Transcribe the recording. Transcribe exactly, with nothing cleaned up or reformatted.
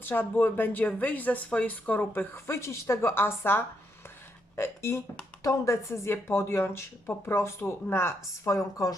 Trzeba było, będzie wyjść ze swojej skorupy, chwycić tego asa i tą decyzję podjąć po prostu na swoją korzyść.